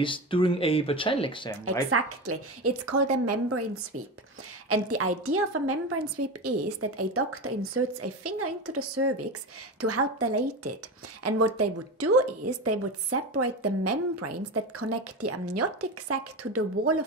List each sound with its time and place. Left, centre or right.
0.0 s speech: centre
1.9 s a woman's voice: right
4.6 s a woman's voice: right